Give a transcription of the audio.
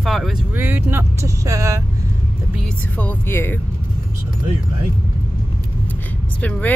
Thought it was rude not to share the beautiful view. Absolutely. It's been really